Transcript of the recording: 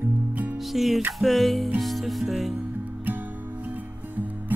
See it face to face.